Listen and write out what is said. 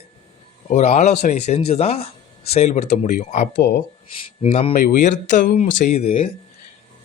ஒரு ஆலோசனை செஞ்சு தான் செயல்படுத்த முடியும். அப்போது நம்மை உயர்த்தவும் செய்து.